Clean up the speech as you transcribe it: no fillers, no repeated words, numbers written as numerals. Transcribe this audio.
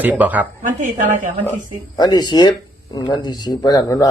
10บ่ครับ วันที่เท่าไหร่จ้ะวันที่10 วันที่10วันที่10ประจันเพิ่นว่า